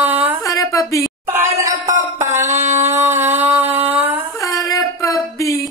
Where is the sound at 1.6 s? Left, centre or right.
Right.